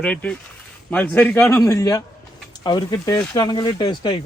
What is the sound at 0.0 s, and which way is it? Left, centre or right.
Speech, centre.